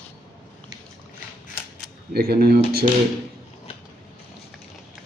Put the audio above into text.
এখানে হচ্ছে।